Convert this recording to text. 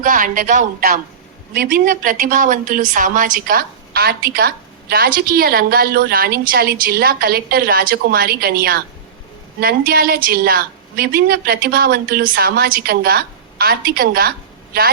అండగా ఉంటాం. విభిన్న ప్రతిభావంతులు సామాజిక, ఆర్థిక, రాజకీయ రంగాల్లో రాణించాలి జిల్లా కలెక్టర్ రాజకుమారి గణియా. నంద్యాల జిల్లా విభిన్న ప్రతిభావంతులు సామాజికంగా, ఆర్థికంగా,